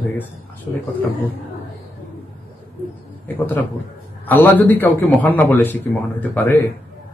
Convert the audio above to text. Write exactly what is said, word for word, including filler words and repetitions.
হয়ে গেছে। আসলে এই কথাটা ভুল, এই কথাটা ভুল। আল্লাহ যদি কাউকে মহান না বলে সে কি মহান হতে পারে?